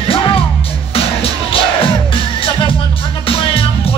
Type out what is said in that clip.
Come on. 100 gram.